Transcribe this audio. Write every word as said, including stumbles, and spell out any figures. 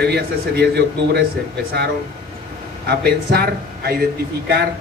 Previas ese diez de octubre se empezaron a pensar, a identificar.